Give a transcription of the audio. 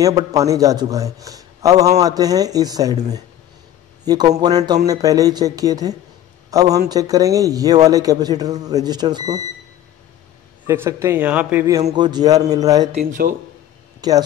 है, बट पानी जा चुका है। अब हम आते हैं इस साइड में। ये कंपोनेंट तो हमने पहले ही चेक किए थे। अब हम चेक करेंगे ये वाले कैपेसिटर रजिस्टर्स को। देख सकते हैं यहाँ पे भी हमको GR मिल रहा है 300 के।